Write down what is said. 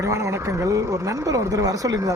பணிவான வணக்கங்கள். ஒரு நண்பர் ஒருத்தர் வர சொல்லியிருந்தார்.